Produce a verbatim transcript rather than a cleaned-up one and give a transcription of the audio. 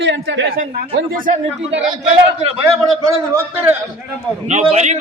ಅಂತಾರೆ. ಒಂದ್ ದಿವಸ ನಿಂತಿದ್ದಾರೆ ಅಂತ ಹೇಳು. ಭಯ ಮಾಡೋ ಬೇಡ, ನೀವು ಹೋಗ್ತಾರೆ. ನಾವು ಬರೀ.